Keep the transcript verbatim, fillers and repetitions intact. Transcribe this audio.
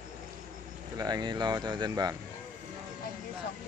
Tức là anh ấy lo cho dân bản. Anh ấy sống.